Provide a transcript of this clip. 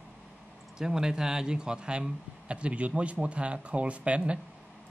អញ្ចឹងមានន័យថាយើងគ្រាន់ថែម attribute មួយឈ្មោះថា colspan ណា។